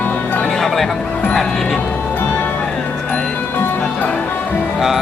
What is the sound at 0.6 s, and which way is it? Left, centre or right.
Speech, centre.